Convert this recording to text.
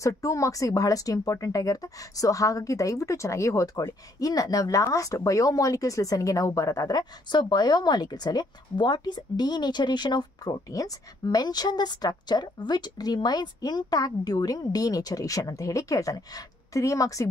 So 2 ಮಾರ್ಕ್ಸಿಗೆ ಬಹಳಷ್ಟು important ಆಗಿರುತ್ತೆ. So ಹಾಗಾಗಿ ದಯವಿಟ್ಟು ಚೆನ್ನಾಗಿ ಓದ್ಕೊಳ್ಳಿ. ಇನ್ನು ನಾವು ಲಾಸ್ಟ್ ಬಯೋಮಾಲಿಕ್ಯೂಲ್ಸ್ ಲೆಸನ್ಗೆ ನಾವು ಬರೋದಾದರೆ, so ಬಯೋಮಾಲಿಕ್ಯೂಲ್ಸಲ್ಲಿ what is denaturation of proteins, mention the structure which remains intact during denaturation ಅಂತ ಹೇಳಿ ಕೇಳ್ತಾನೆ. 3 ಮಾರ್ಕ್ಸಿಗೆ.